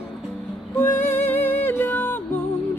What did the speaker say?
为了梦。